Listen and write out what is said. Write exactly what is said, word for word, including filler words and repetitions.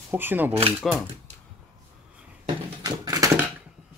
혹시나 모르니까.